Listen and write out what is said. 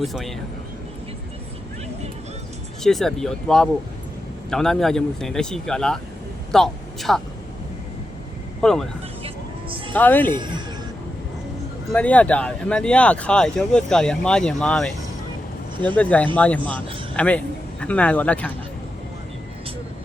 ဆိုရင်ရှေ့ဆက်ပြီးတော့သွားဖို့နောင်တမရခြင်းမှုဆိုရင်လက်ရှိကာလတောက်ချဟုတ်တော့မလားဒါပဲလေအမှန်တရားဒါပဲအမှန်တရားကခါတယ်ကျွန်တော်ပြောစကားတွေကမှားခြင်းမှားပဲကျွန်တော်ပြောစကားတွေမှားခြင်းမှားပဲအမေအမှန်တော့လက်ခံတာ။